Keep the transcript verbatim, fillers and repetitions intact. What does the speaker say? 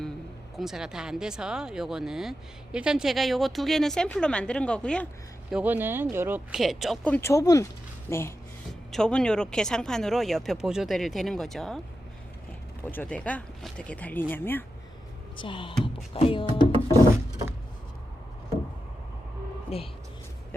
공사가 다 안 돼서 요거는 일단 제가 요거 두 개는 샘플로 만드는 거고요. 요거는 요렇게 조금 좁은, 네, 좁은 요렇게 상판으로 옆에 보조대를 대는 거죠. 네, 보조대가 어떻게 달리냐면, 자, 볼까요? 네.